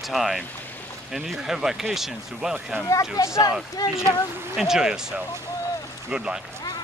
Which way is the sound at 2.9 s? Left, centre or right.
Left.